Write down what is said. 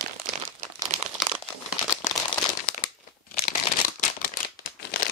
(no speech)